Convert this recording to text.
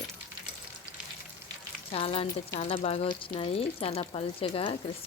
చాలా అంటే చాలా బాగా వచ్చినాయి. చాలా పల్చగా.